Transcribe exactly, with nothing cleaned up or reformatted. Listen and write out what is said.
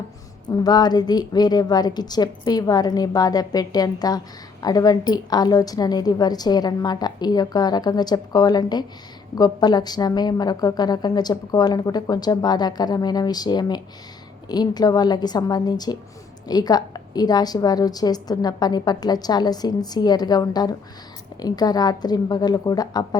వారిది వేరే వారికి చెప్పి వారిని బాధ పెట్టేంత అటువంటి ఆలోచన అనేది వారు చేయరన్నమాట. ఈ యొక్క రకంగా చెప్పుకోవాలంటే గొప్ప లక్షణమే, మరొక రకంగా చెప్పుకోవాలనుకుంటే కొంచెం బాధాకరమైన విషయమే ఇంట్లో వాళ్ళకి సంబంధించి. ఇక ఈ రాశి వారు చేస్తున్న పని పట్ల చాలా సిన్సియర్గా ఉంటారు. ఇంకా రాత్రింబగళ్ళు కూడా ఆ పని.